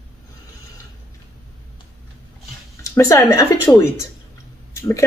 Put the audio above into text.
I'm sorry, I have to chew it. I can't.